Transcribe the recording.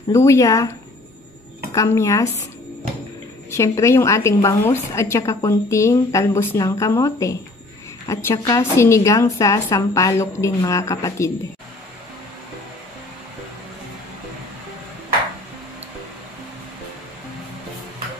Luya, kamyas, syempre yung ating bangus at saka kunting talbos ng kamote. At saka sinigang sa sampalok din mga kapatid.